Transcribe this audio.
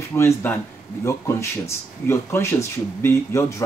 Influence than your conscience. Your conscience should be your driver.